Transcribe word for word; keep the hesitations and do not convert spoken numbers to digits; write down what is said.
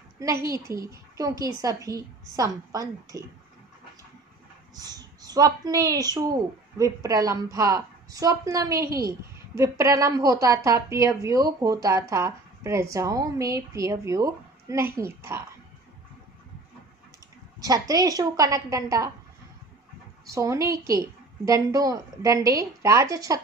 नहीं थी, क्योंकि सभी संपन्न थे। स्वप्नेषु विप्रलंभा, स्वप्न में ही विप्रलंभ होता था, प्रिय वियोग होता था, प्रजाओं में प्रिय वियोग नहीं था। छत्रेषु कनक डंडा, सोने के डंडों डंडे राजछत्र।